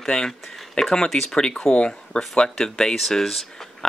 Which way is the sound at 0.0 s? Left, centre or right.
Centre.